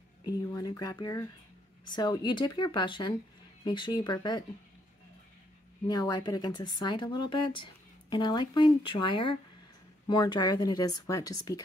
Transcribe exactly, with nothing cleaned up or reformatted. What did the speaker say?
You want to grab your, so you dip your brush in, make sure you burp it. Now wipe it against the side a little bit. And I like mine drier, more drier than it is wet, just because.